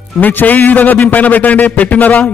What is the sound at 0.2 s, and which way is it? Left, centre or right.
A man's voice, left.